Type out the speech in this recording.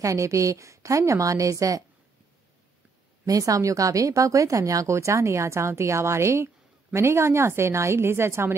ခိုက်နေပြီး ထိုင်းမြန်မာနယ်စပ် မဲဆောက်မြို့ကပင် ပောက်ကွဲတံများကို ကြားနေရကြောင်း သိရပါတယ်။ မနေ့ကည 10:46 မိန